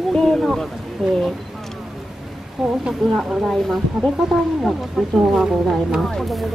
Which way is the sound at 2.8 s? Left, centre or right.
Centre.